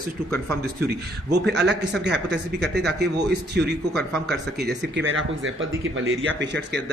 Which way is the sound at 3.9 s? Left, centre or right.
Centre.